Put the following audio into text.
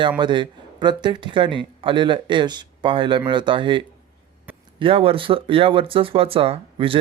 यामध्ये प्रत्येक ठिकाणी आलेलं यश पाहायला मिळत आहे. या वर्चस्वाचा विजय.